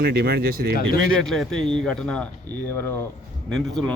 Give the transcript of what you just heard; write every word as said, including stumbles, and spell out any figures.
Demand చేసేది ఏంటి? Immediately అయితే ఈ ఘటన, ఈ ఎవరో నిందితులు.